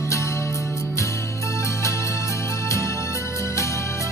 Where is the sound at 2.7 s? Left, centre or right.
Left.